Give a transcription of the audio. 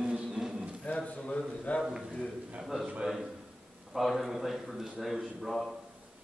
Absolutely, that was good. Let us pray. Father in heaven, we thank you for this day which you brought.